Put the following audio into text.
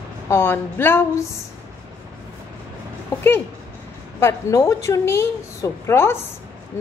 On blouse. Okay, but no chunni, so cross.